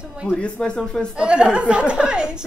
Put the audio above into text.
Por isso nós estamos fazendo esse top 8. Exatamente.